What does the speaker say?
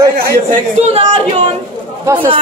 Donarion. Was ist